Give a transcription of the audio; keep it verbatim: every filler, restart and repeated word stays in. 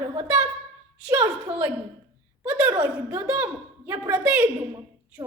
Реготав, що ж холоднів. По дорозі додому я про те й думав.